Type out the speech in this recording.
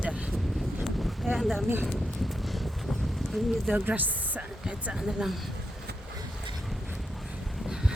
Kaya ang dami. Bermuda grass kahit saan na lang.